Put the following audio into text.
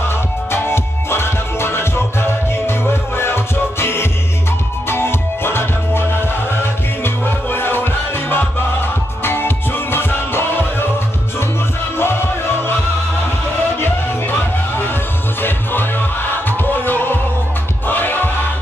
Mwanadamu anachoka lakini wewe hauchoki. Mwanadamu analala lakini wewe haulali Baba. Chunguza moyo, chunguza moyo wangu. Moyo.